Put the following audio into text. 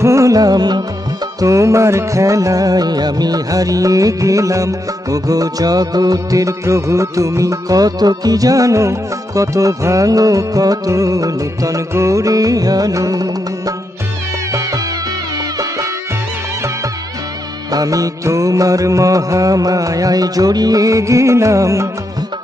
হলাম, তোমার খেলায় আমি হারিয়ে গেলাম। ওগো জগতের প্রভু তুমি কত কি জানো, কত ভাঙো কত নূতন গড়ে আনো। আমি তোমার মহামায়ায় জড়িয়ে গেলাম।